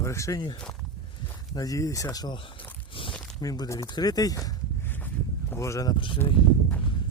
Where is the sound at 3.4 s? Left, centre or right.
Left.